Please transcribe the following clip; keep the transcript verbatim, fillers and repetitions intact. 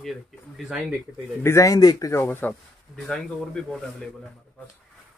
ये देखिए डिजाइन देखते जाइए, डिजाइन देखते जाओ बस आप। डिजाइन तो और भी बहुत अवेलेबल है हमारे पास।